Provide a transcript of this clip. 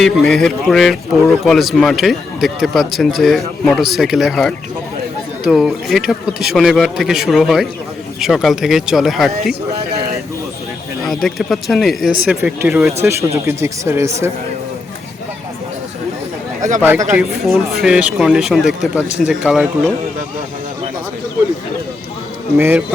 মেহেরপুরের পৌর কলেজ মাঠে দেখতে পাচ্ছেন যে মোটরসাইকেলের হাট। তো এটা প্রতি শনিবার থেকে শুরু হয়, সকাল থেকেই চলে হাটটি। দেখতে পাচ্ছেন এসএফ একটি রয়েছে, সুজুকি জিক্সার এসএফ। বাইকটি full fresh condition, দেখতে পাচ্ছেন যে কালারগুলো। মেহেরপুর।